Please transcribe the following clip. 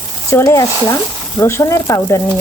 চলে আসলাম রসুনের পাউডার নিয়ে।